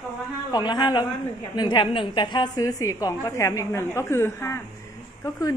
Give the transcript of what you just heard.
กล่องละ 500 หนึ่งแถมหนึ่ง แต่ถ้าซื้อสี่กล่องก็แถมอีกหนึ่งก็คือห้าก็คือ